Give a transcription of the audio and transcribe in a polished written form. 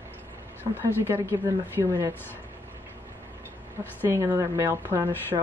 Sometimes you gotta give them a few minutes of seeing another male put on a show.